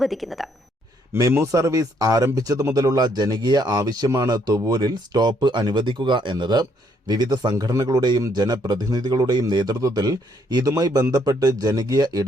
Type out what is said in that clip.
അനുവദിക്കുന്നത്. MEMU service ആരംഭിച്ചതു മുതലുള്ള ജനകീയ ആവശ്യമാണ് തുവ്വൂരിൽ സ്റ്റോപ്പ് അനുവദിക്കുക എന്നത്. വിവിധ സംഘടനകളുടെയും ജനപ്രതിനിധികളുടെയും നേതൃത്വത്തിൽ ഇതുമായി ബന്ധപ്പെട്ട് ജനകീയ